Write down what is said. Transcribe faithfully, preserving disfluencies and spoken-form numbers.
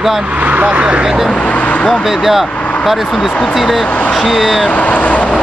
La fel, vedem, vom vedea care sunt discuțiile și.